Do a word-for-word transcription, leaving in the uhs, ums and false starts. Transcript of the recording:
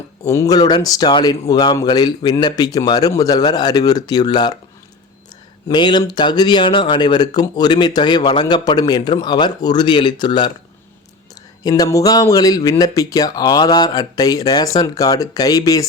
உங்களுடன் ஸ்டாலின் முகாம்களில் விண்ணப்பிக்குமாறு முதல்வர் அறிவுறுத்தியுள்ளார். மேலும் தகுதியான அனைவருக்கும் உரிமைத்தொகை வழங்கப்படும் என்றும் அவர் உறுதியளித்துள்ளார். இந்த முகாம்களில் விண்ணப்பிக்க ஆதார் அட்டை, ரேஷன் கார்டு, கைபேசி.